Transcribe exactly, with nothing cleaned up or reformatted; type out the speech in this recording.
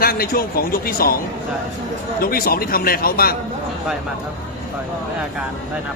ในช่วงของยกที่สอง ใช่ ยกที่สองที่ทำอะไรเขาบ้าง ต่อยหมัดครับต่อยได้อาการได้นับ